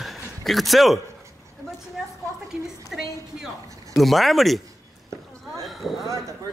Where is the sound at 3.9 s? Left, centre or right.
Centre.